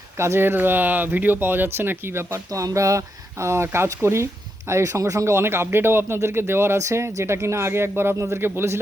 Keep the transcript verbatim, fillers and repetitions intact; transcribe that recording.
কাজের ভিডিও পাওয়া যাচ্ছে না, কী ব্যাপার? তো আমরা কাজ করি, আর এর সঙ্গে সঙ্গে অনেক আপডেটও আপনাদেরকে দেওয়ার আছে, যেটা কিনা আগে একবার আপনাদেরকে বলেছিলাম।